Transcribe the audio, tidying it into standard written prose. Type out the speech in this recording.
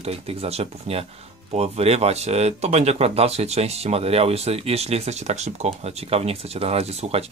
Tutaj tych zaczepów nie powyrywać. To będzie akurat dalszej części materiału. Jeśli jesteście tak szybko ciekawi, nie chcecie na razie słuchać.